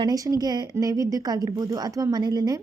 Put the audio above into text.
ಗಣೇಶನಿಗೆ ನೈವೇದ್ಯಕ್ಕಾಗಿರ್ಬೋದು ಅಥವಾ ಮನೇಲೇ.